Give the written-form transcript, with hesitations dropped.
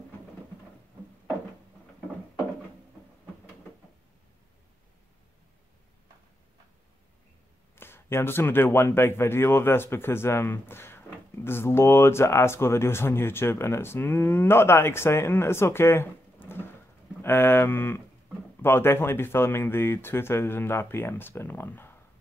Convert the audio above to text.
Yeah, I'm just going to do one big video of this because there's loads of ASCO videos on YouTube and it's not that exciting. It's okay. But I'll definitely be filming the 2000 RPM spin one.